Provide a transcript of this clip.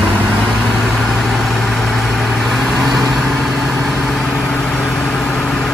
(no speech)